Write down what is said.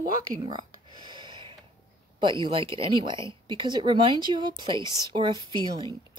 Walking rock. But you like it anyway, because it reminds you of a place or a feeling.